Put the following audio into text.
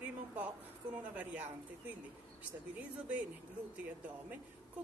Prima un po' con una variante, quindi stabilizzo bene glutei e addome.